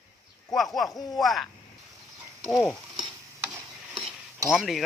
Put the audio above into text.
คั่วคั่วคั่ว โอ้ หอมดี